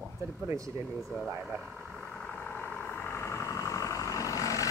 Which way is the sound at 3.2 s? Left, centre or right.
Left.